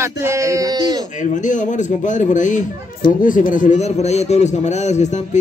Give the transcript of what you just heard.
El bandido de amores, compadre, por ahí. Con gusto para saludar por ahí a todos los camaradas que están pidiendo.